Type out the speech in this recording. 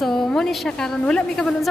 So mo ni siya karon, wala mi kabalo.